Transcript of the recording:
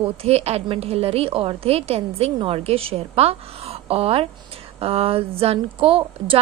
वो थे Edmund Hillary और थे टेंजिंग नोर्गे शेरपा। और जनको